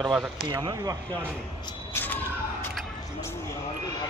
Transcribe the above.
करवा सकती है हमें विवाह के आदमी।